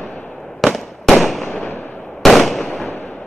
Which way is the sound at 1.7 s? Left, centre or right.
Left.